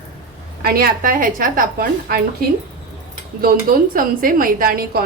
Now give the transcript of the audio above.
आणि आता ह्याच्यात आपण आणखीन 2-2 चमचे मैदा आणि.